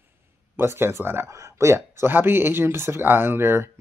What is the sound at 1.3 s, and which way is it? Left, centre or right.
Speech, right.